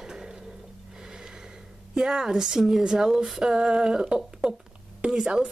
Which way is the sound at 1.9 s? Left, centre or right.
Centre.